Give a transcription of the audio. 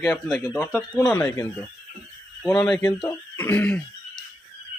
Gap নাই কিন্তু, অর্থাৎ কোনা নাই কিন্তু, কোনা নাই কিন্তু।